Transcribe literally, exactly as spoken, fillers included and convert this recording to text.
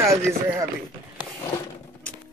These are heavy.